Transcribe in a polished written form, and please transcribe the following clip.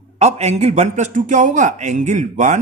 अब एंगल 1 + 2 क्या होगा, एंगल 1।